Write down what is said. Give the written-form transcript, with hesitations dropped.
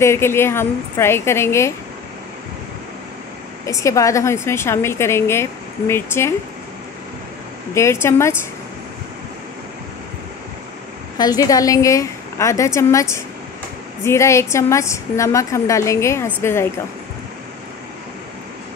देर के लिए हम फ्राई करेंगे। इसके बाद हम इसमें शामिल करेंगे मिर्चें 1.5 चम्मच, हल्दी डालेंगे आधा चम्मच, ज़ीरा 1 चम्मच, नमक हम डालेंगे हस्बे ज़ायका।